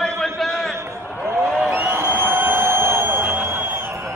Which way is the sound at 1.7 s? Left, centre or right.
Right.